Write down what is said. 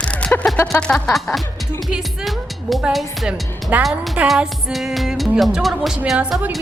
두피 씀, 모발 씀, 난 다 씀. 옆쪽으로 보시면.